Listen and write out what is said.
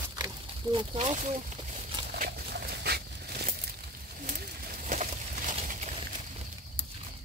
จูมสองจูม